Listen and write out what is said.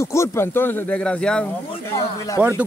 Culpa entonces, desgraciado. No, porque yo fui la Por tu